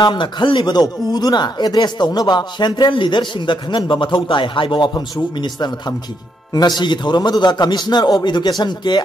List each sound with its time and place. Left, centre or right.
0.0 s speech: left
2.8 s a man's voice: left
5.4 s speech: left